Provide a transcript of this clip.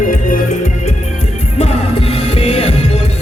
มาเมียงบุญ